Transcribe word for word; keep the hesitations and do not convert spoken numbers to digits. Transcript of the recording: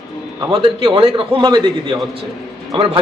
আমাদেরকে অনেক রকমভাবে দেখিয়ে দেওয়া হচ্ছে। আমরা।